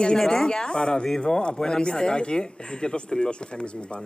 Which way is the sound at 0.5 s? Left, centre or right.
Left.